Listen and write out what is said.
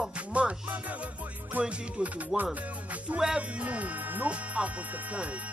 Of March 2021, 12 noon, no Africa time.